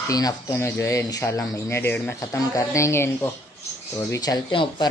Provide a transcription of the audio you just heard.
3 हफ्तों में जो है इंशाल्लाह महीने डेढ़ में ख़त्म कर देंगे इनको। तो अभी चलते हैं ऊपर।